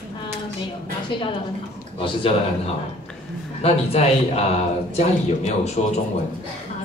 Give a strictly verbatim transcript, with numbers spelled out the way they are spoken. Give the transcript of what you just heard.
啊，没有，老师教的很好。老师教的很好。那你在啊、呃家里有没有说中文？啊。